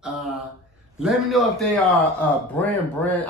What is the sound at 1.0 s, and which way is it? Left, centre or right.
A man's voice, centre.